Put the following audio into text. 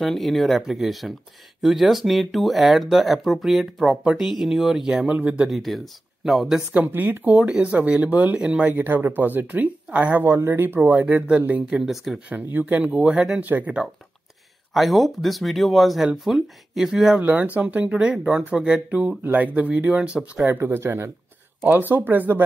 In your application. You just need to add the appropriate property in your YAML with the details. Now, this complete code is available in my GitHub repository. I have already provided the link in description. You can go ahead and check it out. I hope this video was helpful. If you have learned something today, don't forget to like the video and subscribe to the channel. Also, press the bell